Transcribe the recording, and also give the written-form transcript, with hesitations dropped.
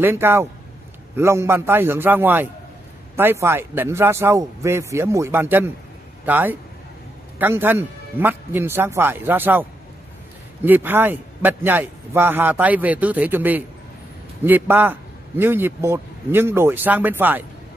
Lên cao, lòng bàn tay hướng ra ngoài, tay phải đánh ra sau về phía mũi bàn chân trái, căng thân, mắt nhìn sang phải ra sau. Nhịp 2, bật nhảy và hạ tay về tư thế chuẩn bị. Nhịp 3, như nhịp 1 nhưng đổi sang bên phải.